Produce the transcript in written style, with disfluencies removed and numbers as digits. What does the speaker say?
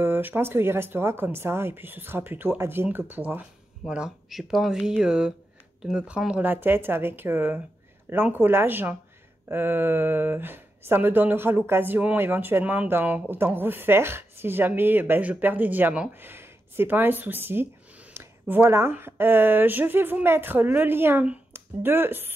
Je pense qu'il restera comme ça et puis ce sera plutôt advienne que pourra. Voilà, j'ai pas envie de me prendre la tête avec l'encollage. Ça me donnera l'occasion éventuellement d'en refaire si jamais je perds des diamants. C'est pas un souci. Voilà, je vais vous mettre le lien de